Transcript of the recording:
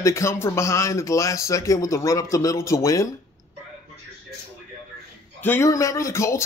To come from behind at the last second with the run up the middle to win? Do you remember the Colts